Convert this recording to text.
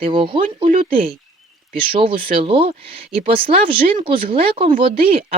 вогонь у людей. Пішов у село і послав жінку з глеком води.